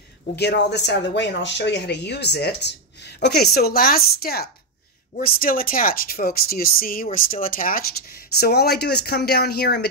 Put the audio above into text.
We'll get all this out of the way and I'll show you how to use it. Okay, so last step. We're still attached, folks. Do you see? We're still attached. So all I do is come down here in